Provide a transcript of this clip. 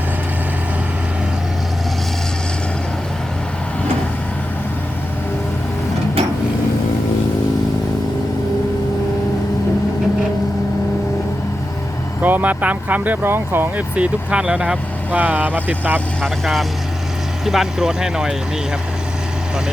ก็มาตามคำเรียกร้องของ FC ทุกท่านแล้วนะครับ ว่ามาติดตามสถานการณ์ ที่บ้านกรวดให้หน่อยนี่ครับ ตอนนี้